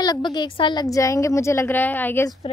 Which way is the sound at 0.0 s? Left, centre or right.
Centre.